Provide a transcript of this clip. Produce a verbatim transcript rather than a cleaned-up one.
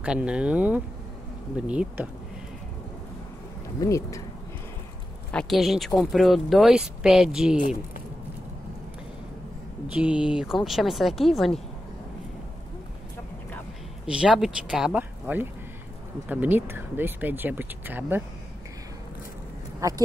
Canã. Bonito. Tá bonito. Aqui a gente comprou dois pés de... De... Como que chama essa daqui, Ivone? Jabuticaba. Jabuticaba, olha. Tá bonito? Dois pés de jabuticaba. Aqui.